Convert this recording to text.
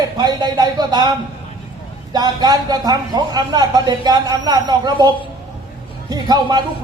ภัยใด ๆ ก็ตาม จากการกระทำของอำนาจเผด็จการอำนาจนอกระบบ ที่เข้ามาลุก